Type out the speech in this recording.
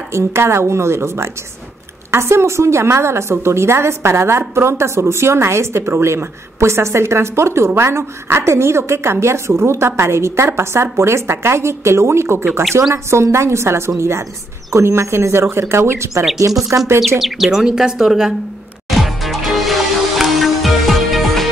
En cada uno de los baches. Hacemos un llamado a las autoridades para dar pronta solución a este problema, pues hasta el transporte urbano ha tenido que cambiar su ruta para evitar pasar por esta calle que lo único que ocasiona son daños a las unidades. Con imágenes de Roger Kawich para Tiempos Campeche, Verónica Astorga.